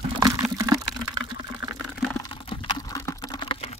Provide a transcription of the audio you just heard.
(no speech)